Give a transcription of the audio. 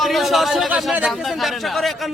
প্রিয় দর্শক, আপনারা দেখতেছেন ব্যবসা করে।